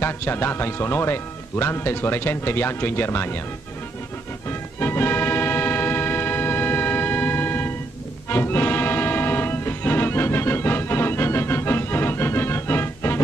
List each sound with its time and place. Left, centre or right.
0.0 s speech: left
4.5 s music: left